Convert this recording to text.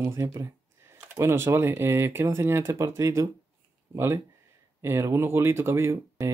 Como siempre. Bueno, chavales, quiero enseñar este partidito, ¿vale? Algunos golitos que ha habido.